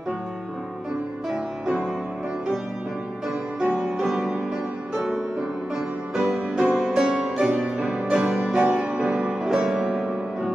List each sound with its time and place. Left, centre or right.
1.3 s music: centre
3.6 s music: centre
7.8 s music: right